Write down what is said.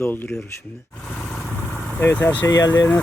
Dolduruyorum şimdi. Evet, her şey yerlerine.